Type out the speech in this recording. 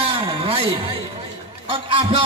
Rai. आफ्नो।